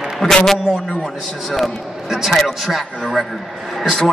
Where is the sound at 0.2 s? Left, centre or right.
Left.